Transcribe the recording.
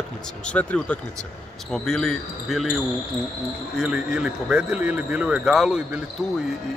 U sve tri utakmice smo bili ili pobedili ili bili u egalu i bili tu i